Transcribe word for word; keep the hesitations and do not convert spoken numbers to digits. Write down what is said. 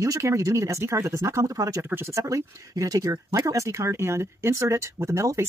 Use your camera, you do need an S D card that does not come with the product. You have to purchase it separately. You're gonna take your micro S D card and insert it with the metal face.